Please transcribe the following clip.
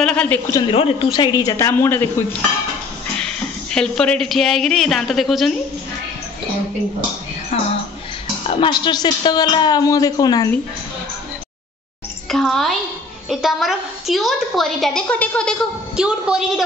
ଖାଲି ଦେଖୁଛନ୍ତି। ରେ ତୁ ସାଇଡ୍ ହେଇଯା, ତା ମୁହଁଟା ଦେଖୁଛି। ହେଲ୍ପର ଏଠି ଠିଆ ହେଇକିରି ଦାନ୍ତ ଦେଖାଉଛନ୍ତି। ହଁ, ଆଉ ମାଷ୍ଟର ସେଫ୍ ତ ଗଲା, ମୁହଁ ଦେଖାଉନାହାନ୍ତି। କାଇଁ, ଏ ତ ଆମର କ୍ୟୁଟ୍ ପରୀଟା। ଦେଖ ଦେଖ ଦେଖ, କ୍ୟୁଟ୍ ପରୀ।